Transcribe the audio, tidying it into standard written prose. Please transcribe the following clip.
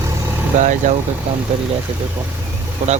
Guys, આવું કંઈક કામ કરી રહ્યા છે, દેખો થોડા.